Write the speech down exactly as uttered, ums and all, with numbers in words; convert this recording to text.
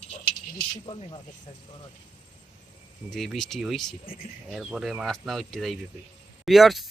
বৃষ্টি পড়লে মাছের সাইজ বড় হয়। যে বৃষ্টি হইছে, এরপরে মাছ না উঠতে যাইবে কই? ভিউয়ার্স।